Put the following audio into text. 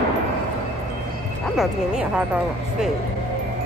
I'm about to get me a hot dog on a stick.